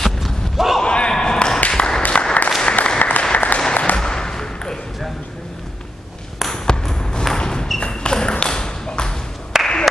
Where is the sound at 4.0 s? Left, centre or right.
Centre.